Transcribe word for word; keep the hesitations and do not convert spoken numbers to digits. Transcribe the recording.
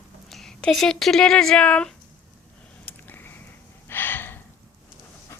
Teşekkürler hocam.